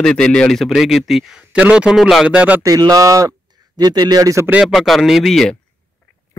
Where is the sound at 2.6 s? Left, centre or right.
Right.